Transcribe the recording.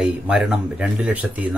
മരണം 2,00,000.